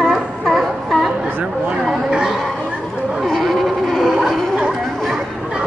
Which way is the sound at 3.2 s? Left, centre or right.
Centre.